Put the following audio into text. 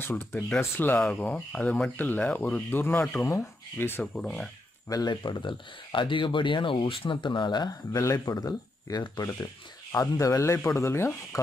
சொல்கிறது ட்ரெஸ்ஸில் ஆகும். அது மட்டும் இல்லை, ஒரு துர்நாற்றமும் வீசக்கூடுங்க. வெள்ளைப்படுதல் அதிகப்படியான உஷ்ணத்தினால வெள்ளைப்படுதல் ஏற்படுது. அந்த வெள்ளைப்படுதலையும்.